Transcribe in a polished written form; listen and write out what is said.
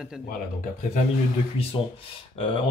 Voilà, donc après 20 minutes de cuisson, on